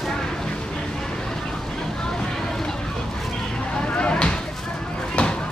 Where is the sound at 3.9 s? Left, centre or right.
Left.